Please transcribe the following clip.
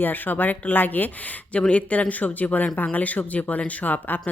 আর সবার একটা লাগে, যেমন ইতালিয়ান সবজি বলেন, বাঙালি সবজি বলেন, সব। আপনার।